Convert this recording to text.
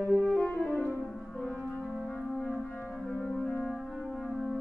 (no speech)